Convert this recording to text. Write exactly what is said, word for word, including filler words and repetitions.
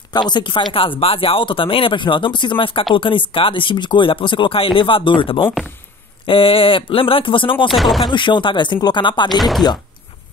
Pra você que faz aquelas bases altas também, né, Platinota? Não precisa mais ficar colocando escada, esse tipo de coisa. Dá pra você colocar elevador, tá bom? É... Lembrando que você não consegue colocar no chão, tá, galera? Você tem que colocar na parede aqui, ó.